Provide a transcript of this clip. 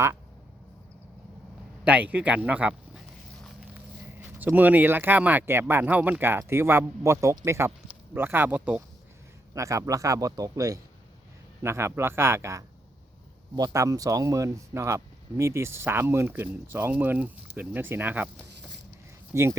ได้คือกันเนาะครับ ซุมื้อนี้ราคาม้าแกบบ้านเฮามันก็ถือว่าบ่ตกเด้ครับ ราคาบ่ตกนะครับ ราคาบ่ตกเลยนะครับ ราคากะบ่ต่ำ 20,000 เนาะครับ มีที่ 30,000 ขึ้น 20,000 ขึ้นจังซี่นะครับ ยิ่ง